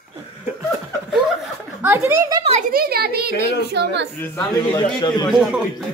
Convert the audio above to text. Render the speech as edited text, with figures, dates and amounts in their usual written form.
Acı değil değil mi? Acı değil ya, değil değil, bir şey olmaz. Ben de elimi yıkayayım hocam.